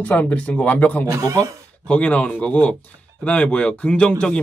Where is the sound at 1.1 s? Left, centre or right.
Right.